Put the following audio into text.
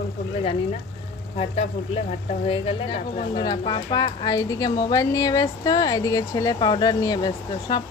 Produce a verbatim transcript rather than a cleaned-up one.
ফুটবে জানি না, ভাতটা ফুটলে ভাতটা হয়ে গেলে। দেখো বন্ধুরা, পাপা আর এদিকে মোবাইল নিয়ে ব্যস্ত, এদিকে ছেলে পাউডার নিয়ে ব্যস্ত, সব।